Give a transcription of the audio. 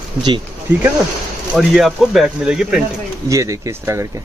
जी। ठीक है सर। और ये आपको बैक मिलेगी प्रिंटिंग। ये देखिए इस तरह करके।